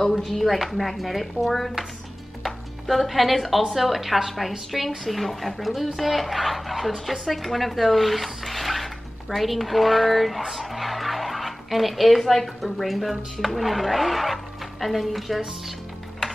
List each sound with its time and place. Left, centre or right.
0.3 s a woman's voice: centre